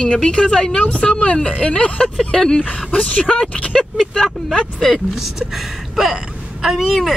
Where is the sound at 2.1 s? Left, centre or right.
Centre.